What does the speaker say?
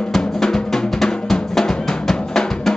(no speech)